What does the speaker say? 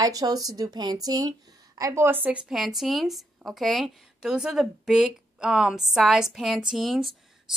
I chose to do Pantene. I bought 6 Pantenes, okay? Those are the big size Pantenes.